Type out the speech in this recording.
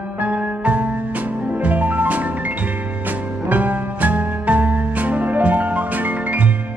(no speech)